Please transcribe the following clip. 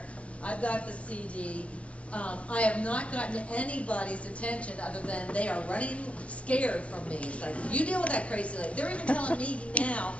I've got the CD. I have not gotten anybody's attention other than they are running scared from me. It's like, you deal with that crazy lady. They're even telling me now.